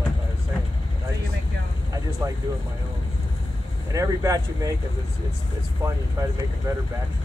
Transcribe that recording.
Like I was saying. But So you make your own. I just like doing my own. And every batch you make is it's fun. You try to make a better batch.